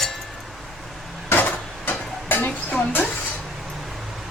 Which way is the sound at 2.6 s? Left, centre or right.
Left.